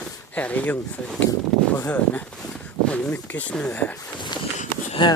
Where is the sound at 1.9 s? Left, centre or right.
Left.